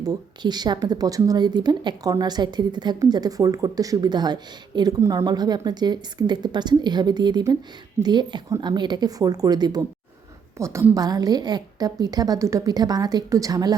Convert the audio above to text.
খিরসা আপনাদের পছন্দ অনুযায়ী দিবেন, এক কর্নার সাইড থেকে দিতে থাকবেন যাতে ফোল্ড করতে সুবিধা হয়। এরকম নর্মালভাবে আপনার যে স্ক্রিন দেখতে পাচ্ছেন এভাবে দিয়ে দিবেন। দিয়ে এখন আমি এটাকে ফোল্ড করে দেব। প্রথম বানালে একটা পিঠা বা দুটো পিঠা বানাতে একটু ঝামেলা।